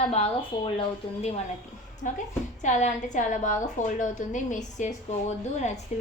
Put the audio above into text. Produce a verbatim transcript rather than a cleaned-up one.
బాగా ఫోల్డ్ అవుతుంది మనకి. ఓకే, చాలా అంటే చాలా బాగా ఫోల్డ్ అవుతుంది, మిస్ చేసుకోవద్దు. నచ్చితే.